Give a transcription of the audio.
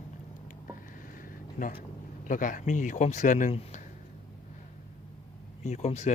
เนาะ แล้วก็มีอีกความเชื่อหนึ่ง มีความเชื่อ